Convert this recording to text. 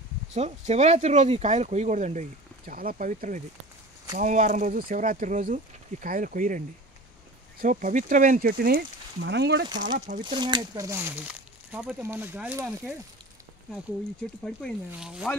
So Shivaratri రోజు ఈ కాయలు కొయ్యకూడదండి, చాలా పవిత్రం ఇది. సోమవారం రోజు శివరాత్రి రోజు ఈ కాయలు కొయ్యరండి. సో పవిత్రమైన చెట్టుని మనం కూడా చాలా పవిత్రంగానే ఎత్తి పెడదామండి. కాకపోతే మొన్న గాలివానకే నాకు ఈ చెట్టు పడిపోయింది, వాలి.